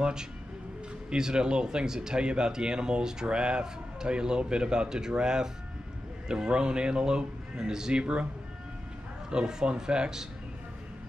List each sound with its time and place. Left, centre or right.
0.0 s speech: centre
9.3 s speech: centre